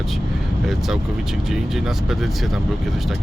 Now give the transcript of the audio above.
całkowicie gdzie indziej na spedycję. Tam był kiedyś taki